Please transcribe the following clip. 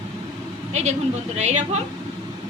এই দেখুন বন্ধুরা, এইরকম।